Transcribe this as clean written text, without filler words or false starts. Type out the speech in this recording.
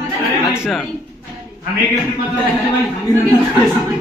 আচ্ছা। हमें कैसे पता होगा भाई?